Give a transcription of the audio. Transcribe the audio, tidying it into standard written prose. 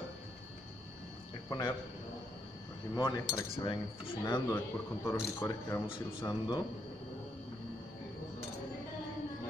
Es poner los limones para que se vayan infusionando después con todos los licores que vamos a ir usando.